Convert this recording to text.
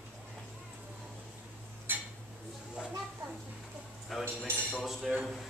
How would you make a toast there?